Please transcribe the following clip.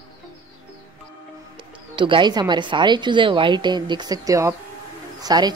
तो गाइस हमारे सारे चूज़े वाइट हैं, देख सकते हो आप, सारे।